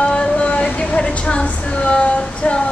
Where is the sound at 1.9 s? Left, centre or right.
Left.